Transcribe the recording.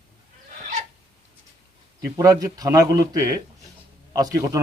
ত্রিপুরার যে থানাগুলোতে আজকে ঘটনা।